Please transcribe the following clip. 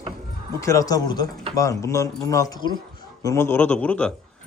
Bu kerata burada. Bakın bunun altı kuru. Normalde orada kuru da.